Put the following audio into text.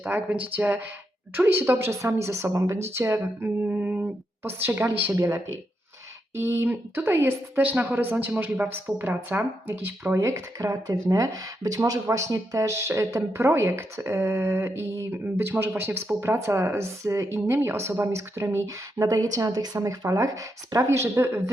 Tak? Będziecie czuli się dobrze sami ze sobą, będziecie postrzegali siebie lepiej. I tutaj jest też na horyzoncie możliwa współpraca, jakiś projekt kreatywny, być może właśnie też ten projekt i być może właśnie współpraca z innymi osobami, z którymi nadajecie na tych samych falach, sprawi, żeby